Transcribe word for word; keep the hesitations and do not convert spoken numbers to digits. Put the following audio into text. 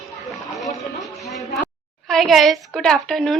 Hi guys, good afternoon.